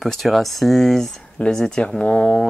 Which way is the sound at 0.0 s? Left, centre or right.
Centre.